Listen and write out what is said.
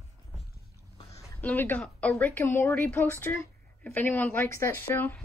And then we got a Rick and Morty poster, if anyone likes that show.